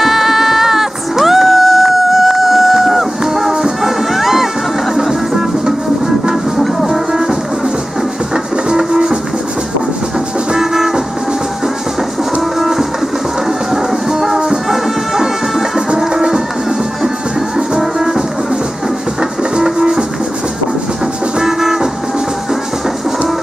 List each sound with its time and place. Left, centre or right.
0.0 s music: centre
6.9 s music: centre
8.7 s music: centre
10.6 s music: centre
12.5 s music: centre
17.6 s music: centre
19.6 s music: centre
21.4 s vehicle: centre